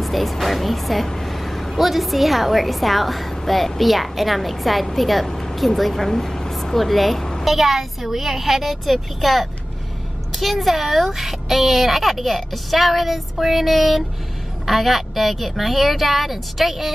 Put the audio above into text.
Wednesdays for me. So we'll just see how it works out. But yeah, and I'm excited to pick up Kinsley from school today. Hey guys, so we are headed to pick up Kenzo, and I got to get a shower this morning. I got to get my hair dried and straightened.